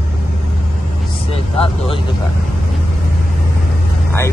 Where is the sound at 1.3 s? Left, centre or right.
Centre.